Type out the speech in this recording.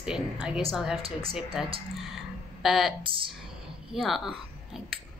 Then I guess I'll have to accept that. But yeah, like.